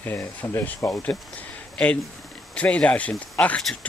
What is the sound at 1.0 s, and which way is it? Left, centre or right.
Speech, centre.